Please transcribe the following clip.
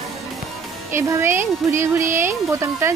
এভাবে ঘুরিয়ে ঘুরিয়ে বোতামটা।